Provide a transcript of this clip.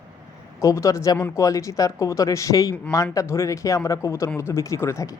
কবুতর যেমন কোয়ালিটি, তার কবুতরের সেই মানটা ধরে রেখে আমরা কবুতর মূলত বিক্রি করে থাকি।